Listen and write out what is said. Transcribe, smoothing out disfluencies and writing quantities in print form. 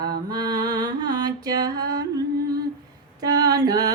มาจัน จานา